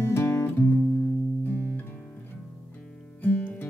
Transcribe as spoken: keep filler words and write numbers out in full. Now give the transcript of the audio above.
(no speech)